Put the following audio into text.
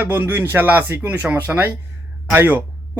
বন্ধু ইনশাল্লাহ আছি, কোনো সমস্যা নাই, আইও।